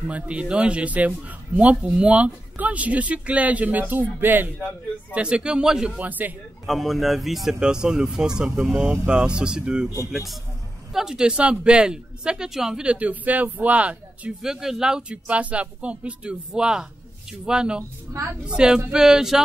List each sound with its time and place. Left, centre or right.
0.1 s speech: centre
5.1 s speech: centre
5.9 s speech: right
6.6 s speech: centre
10.9 s speech: centre
14.4 s speech: centre
18.1 s a woman's voice: right
18.4 s speech: centre